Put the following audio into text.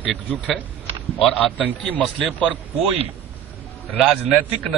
एकजुट है और आतंकी मसले पर कोई राजनैतिक।